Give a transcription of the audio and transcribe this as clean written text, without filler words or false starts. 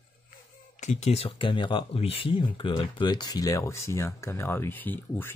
Cliquez sur caméra Wi-Fi, donc elle peut être filaire aussi, hein, caméra Wi-Fi ou